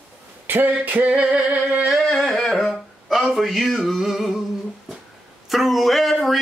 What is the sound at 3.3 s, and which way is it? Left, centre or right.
Music, centre.